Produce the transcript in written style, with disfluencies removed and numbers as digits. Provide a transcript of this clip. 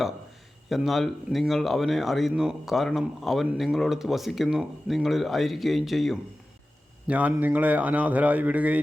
എന്നാൽ നിങ്ങൾ അവനെ അറിയുന്നു, കാരണം അവൻ നിങ്ങളോടൊത്ത് വസിക്കുന്നു, നിങ്ങളിൽ ആയിരിക്കുകയും ചെയ്യും. ഞാൻ നിങ്ങളെ അനാഥരായി വിടുകയില്ല.